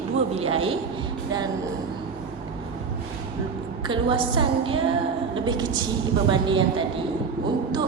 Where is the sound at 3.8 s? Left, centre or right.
Centre.